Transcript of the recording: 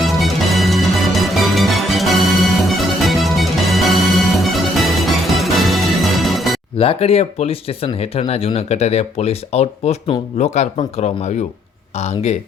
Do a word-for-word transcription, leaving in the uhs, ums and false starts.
Lakadia police station હેઠળના જૂના Kataria police આઉટપોસ્ટનું લોકાર્પણ કરવામાં આવ્યું. આ અંગે.